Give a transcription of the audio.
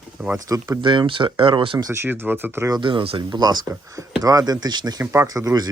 Давайте тут подивимося. R86 2311, будь ласка. Два ідентичних імпакти, друзі.